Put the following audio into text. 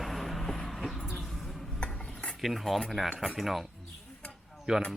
กลิ่นหอมขนาดครับพี่น้อง ยั่วน้ำ